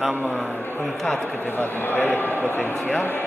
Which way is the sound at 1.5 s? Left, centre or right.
Left.